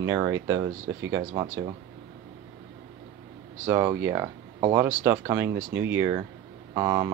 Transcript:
Narrate those if you guys want to. So yeah, a lot of stuff coming this new year.